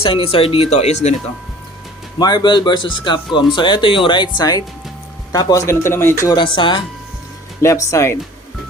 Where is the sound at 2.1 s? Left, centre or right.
Centre.